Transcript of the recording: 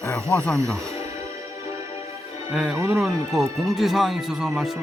홍화사입니다. 오늘은 그 공지사항이 있어서 말씀을.